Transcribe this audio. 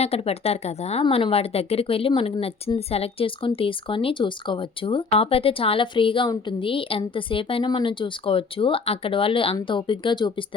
అక్కడ పెడతారు కదా, మనం వాటి దగ్గరికి వెళ్ళి మనకు నచ్చింది సెలెక్ట్ చేసుకొని తీసుకొని చూసుకోవచ్చు. షాప్ అయితే చాలా ఫ్రీగా ఉంటుంది. ఎంతసేపు అయినా మనం చూసుకోవచ్చు. అక్కడ వాళ్ళు అంత ఓపికగా చూపిస్తారు.